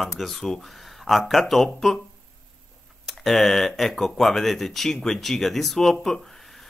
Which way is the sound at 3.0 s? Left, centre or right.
Centre.